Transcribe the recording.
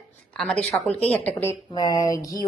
আমাদের সকলকেই একটা করে ঘি।